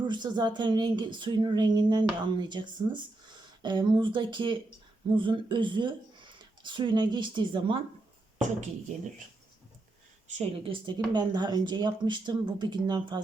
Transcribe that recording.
Kurursa zaten rengi, suyunun renginden de anlayacaksınız. Muzdaki muzun özü suyuna geçtiği zaman çok iyi gelir. Şöyle göstereyim. Ben daha önce yapmıştım. Bu bir günden fazla.